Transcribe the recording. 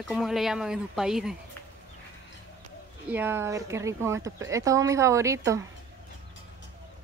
Cómo le llaman en sus países. Y a ver qué ricos son estos. Estos son mis favoritos.